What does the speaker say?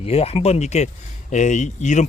이게 한번 이렇게 이런.